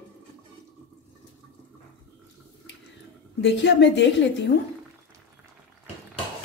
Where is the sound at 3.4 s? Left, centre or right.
Left.